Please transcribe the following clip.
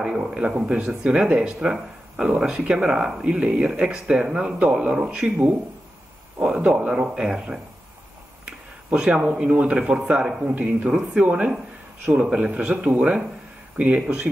E la compensazione a destra, allora si chiamerà il layer external dollaro CV dollaro R. Possiamo inoltre forzare punti di interruzione solo per le fresature, quindi è possibile.